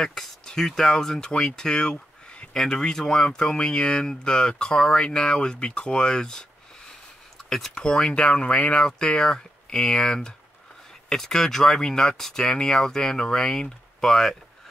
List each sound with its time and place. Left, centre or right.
0.0 s speech: centre
7.4 s speech: centre